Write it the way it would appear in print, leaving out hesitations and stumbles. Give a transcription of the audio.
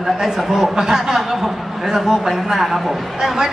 ได้สะโพก ครับผม ได้สะโพกไปข้างหน้าครับผม แต่ไว้